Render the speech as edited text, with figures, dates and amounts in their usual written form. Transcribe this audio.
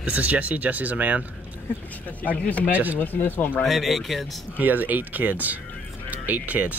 This is Jesse. Jesse's a man. I can just imagine listening to this while I'm riding. I have 8 kids. He has 8 kids. 8 kids.